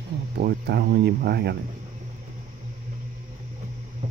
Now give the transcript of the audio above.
Pô, tá ruim demais, galera.